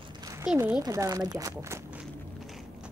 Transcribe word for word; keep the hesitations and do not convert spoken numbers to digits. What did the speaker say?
Ini ke dalam baju aku.